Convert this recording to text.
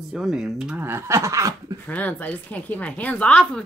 Your name? Prince, I just can't keep my hands off of